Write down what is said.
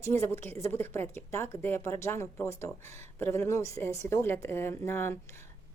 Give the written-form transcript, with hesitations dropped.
Тіні забутих предків, так, де Параджанов просто перевернув світогляд на.